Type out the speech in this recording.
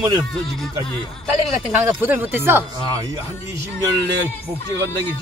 했어 지금까지. 딸내미 같은 강사 보들 못했어? 아, 한 20년을 내가 복지관당이.